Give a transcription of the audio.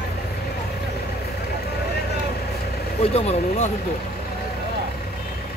ওই তো আমার না আসুন তো।